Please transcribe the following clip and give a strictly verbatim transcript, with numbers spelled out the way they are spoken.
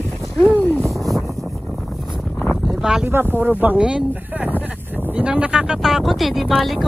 Hmm. Di bali ba, puro bangin. Di nang nakakatakot eh. Di bali ko.